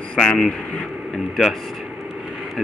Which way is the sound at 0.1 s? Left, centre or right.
Left.